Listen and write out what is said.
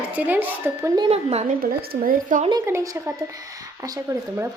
Channel তো পূর্ণিমা মামি blogs, তোমাদেরকে অনেক অনেক স্বাগত। আশা করি তোমরা।